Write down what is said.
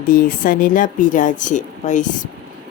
Sanila P Raj, vice.